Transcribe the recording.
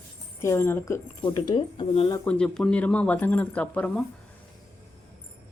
தேவையான அளவுக்கு போட்டுட்டு அது நல்லா கொஞ்சம் பொன்னிறமாக வதங்கினதுக்கு அப்புறமா.